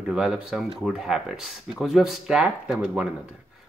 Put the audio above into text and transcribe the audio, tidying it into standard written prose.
Develop some good habits because you have stacked them with one another.